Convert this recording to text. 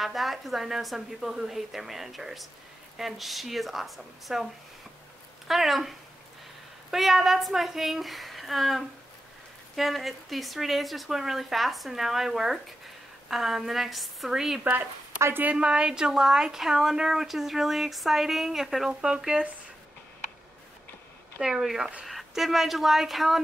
Have that, because I know some people who hate their managers, and she is awesome. So I don't know, but yeah, that's my thing. Again, these 3 days just went really fast, and now I work the next 3, but I did my July calendar, which is really exciting, if it'll focus. There we go. Did my July calendar.